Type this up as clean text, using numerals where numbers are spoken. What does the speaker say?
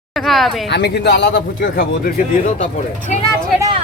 খাওয়াবে। আমি কিন্তু আলাদা ফুচকা খাবো, ওদেরকে দিয়ে দাও তারপরে। ছেঁড়া ছেঁড়া।